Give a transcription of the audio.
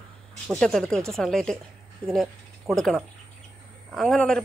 മുറ്റത്തെടുത്ത് വെച്ച് സൺലൈറ്റ് ഇതിന് കൊടുക്കണം. അങ്ങനെയുള്ളൊരു.